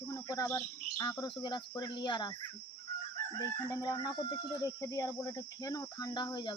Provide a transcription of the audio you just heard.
কিছুক্ষণ পর আবার আখরস গ্লাস করে নিয়ে আর আসছি। এইখানটা আমি রান্না করতেছিল, রেখে দিয়ে আর বলে এটা খেয়ে নাও, ঠান্ডা হয়ে যাবে।